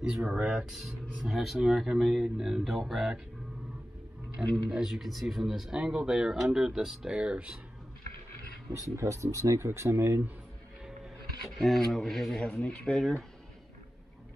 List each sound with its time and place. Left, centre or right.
0.0 s speech: centre
0.7 s speech: centre
4.6 s speech: centre
8.9 s speech: right
9.7 s speech: right
11.4 s speech: centre